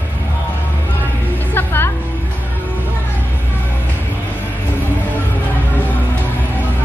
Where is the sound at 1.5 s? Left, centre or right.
Left.